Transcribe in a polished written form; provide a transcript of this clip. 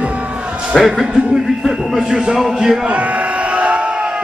Eh, faites du bruit vite fait pour Monsieur Zao qui est là.